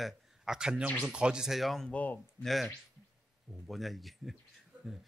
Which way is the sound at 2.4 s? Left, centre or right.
Centre.